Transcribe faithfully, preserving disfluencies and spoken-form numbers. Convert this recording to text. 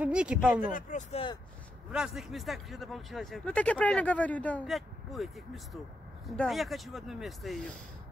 Клубники полно. Нет, она просто в разных местах что-то получилось. Ну так я правильно говорю, да. Пять этих местов. Да. А я хочу в одно место ее.